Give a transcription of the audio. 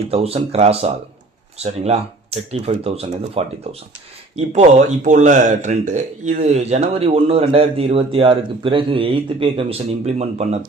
Thousand cross ஆகும், சரிங்களா? 35,000லேருந்து 40,000 இப்போ உள்ள ட்ரெண்டு இது. ஜனவரி 1, 2026க்கு பிறகு eighth pay commission implement பண்ண.